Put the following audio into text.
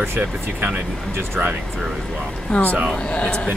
If you counted just driving through as well. Oh, so it's been